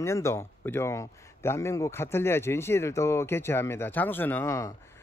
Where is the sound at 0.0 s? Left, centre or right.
Centre.